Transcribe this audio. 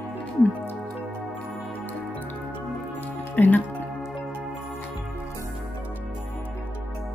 Enak.